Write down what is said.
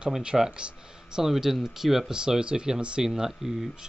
Upcoming tracks. Something we did in the Q episode, so if you haven't seen that, you should.